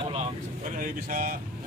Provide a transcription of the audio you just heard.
Kan bisa.